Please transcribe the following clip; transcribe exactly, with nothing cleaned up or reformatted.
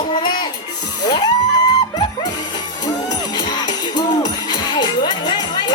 แรก เฮ้ย เว้ยเว้ยเว้ย